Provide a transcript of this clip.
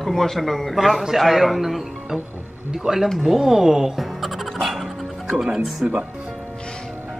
Kumuha siya ng Baka kasi ayaw ng... Ewan ko. Hindi ko alam, Bok. 够难吃吧？